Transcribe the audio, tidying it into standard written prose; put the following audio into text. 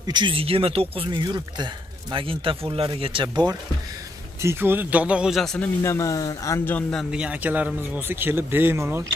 329 ming yuribdi. Magnitofonlarigacha bor. Tikoni Dodaxo'jasini minaman Andijondan degan akalarimiz bo'lsa, kelib bemalol.